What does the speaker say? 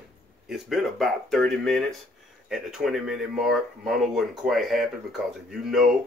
It's been about 30 minutes. At the 20-minute mark, Mama wasn't quite happy because if you know,